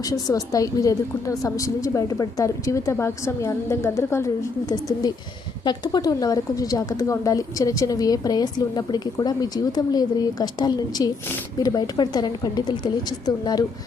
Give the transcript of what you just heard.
Promotions వస్తాయి. మీరు ఎదుర్కొంటున్న సమస్యల నుంచి బయటపడతారు. జీవిత భాగస్వామి ఆనందం గందరగోళ తెస్తుంది. రక్తపోటు ఉన్న వారు కొంచెం జాగ్రత్తగా ఉండాలి. చిన్న చిన్న ఏ ప్రయాసాలు ఉన్నప్పటికీ కూడా మీ జీవితంలో ఎదురయ్యే కష్టాల నుంచి మీరు బయటపడతారని పండితులు తెలియజేస్తూ ఉన్నారు.